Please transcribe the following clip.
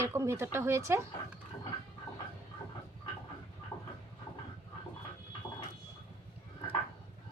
এরকম ভেতরটা হয়েছে।